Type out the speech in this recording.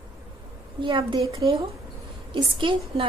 ये आप देख रहे हो, इसके